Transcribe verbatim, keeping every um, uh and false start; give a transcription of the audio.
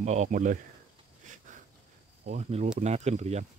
เอาออกหมดเลย โอ้ยไม่รู้คุณน้าขึ้นหรือยัง